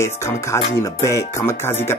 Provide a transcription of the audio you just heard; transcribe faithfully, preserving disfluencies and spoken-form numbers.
Kamikaze in the back, kamikaze got.